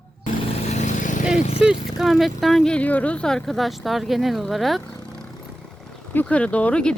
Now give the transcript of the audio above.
Evet, şu istikametten geliyoruz arkadaşlar, genel olarak yukarı doğru gidiyoruz.